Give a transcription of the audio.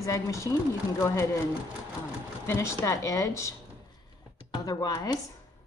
Zigzag machine, you can go ahead and finish that edge. Otherwise,